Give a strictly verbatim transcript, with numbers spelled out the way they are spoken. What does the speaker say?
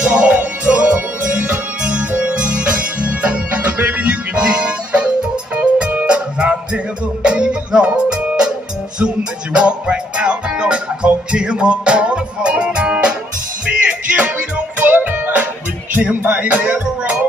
On going. So baby, you can leave, 'cause I'll never be long. Soon as you walk right out the door, I call Kim up on the phone. Me and Kim, we don't fuck. With Kim, I ain't never wrong.